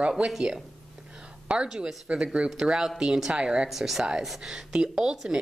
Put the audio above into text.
Brought with you. Arduous for the group throughout the entire exercise. The ultimate